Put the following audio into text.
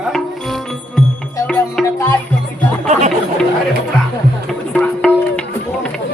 எப்படியா முன்ன காரி துப்பிட்டா.